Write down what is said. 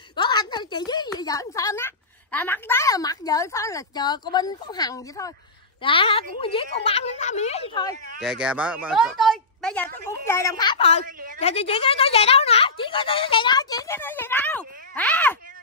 Có anh thôi chị với vợ anh Son á, là mặt đó là mặt vợ Son là chờ cô Binh con Hằng vậy thôi. Dạ cũng giết con ba nó ra mía vậy thôi. Kìa kìa bác. Tôi bây giờ tôi cũng về Đồng Tháp rồi. Giờ chị coi tôi về đâu nữa? Chị coi tôi về đâu? Chị coi tôi về đâu? Hả?